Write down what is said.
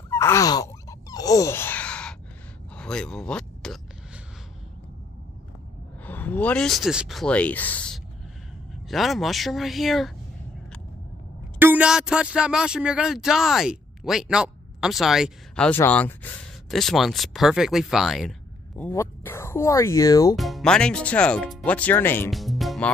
Ow. Oh. Wait, what the? What is this place? Is that a mushroom right here? Do not touch that mushroom, you're gonna die! Wait, no, I'm sorry. I was wrong. This one's perfectly fine. What? Who are you? My name's Toad. What's your name?